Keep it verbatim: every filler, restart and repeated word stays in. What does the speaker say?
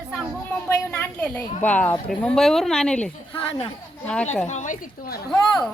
सांगू, मुंबईहून आणलेलं आहे. बापरे, मुंबईवरून आणले? हा ना. हा का? हो.